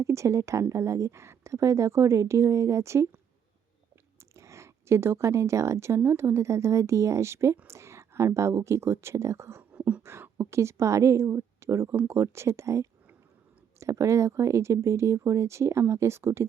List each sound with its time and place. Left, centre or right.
0.0 s a woman's voice: right
4.2 s a sound: right
6.0 s a woman's voice: right
9.7 s beatboxing: right
10.0 s a woman's voice: right